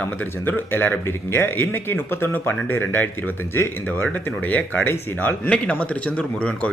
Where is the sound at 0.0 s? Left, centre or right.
Left.